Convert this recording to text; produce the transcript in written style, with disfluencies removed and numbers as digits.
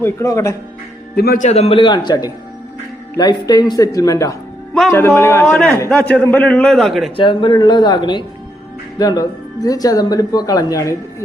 പോയിക്കണോക്കട്ടെ. ഇതിമ്മ ചെതമ്പല് കാണിച്ചാട്ടെ, life time സെറ്റിൽമെന്റാ. മോനെ, ഇതാ ചെതമ്പലുള്ള ഇതാക്കണേ. ചെതമ്പലുള്ള ഇതാക്കണേ. ഇതുണ്ടോ, ഇത് ചെതമ്പൽ ഇപ്പൊ കളഞ്ഞാണ്.